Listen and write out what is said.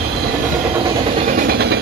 (no speech)